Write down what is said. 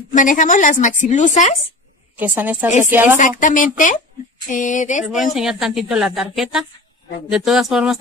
Manejamos las maxi blusas. Que son estas de aquí abajo. Exactamente. Les voy a enseñar tantito la tarjeta. De todas formas,